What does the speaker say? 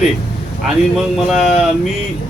आणि मग मला मी.